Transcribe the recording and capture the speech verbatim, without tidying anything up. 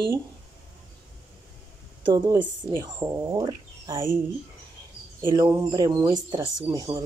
Todo es mejor ahí. El hombre muestra su mejor.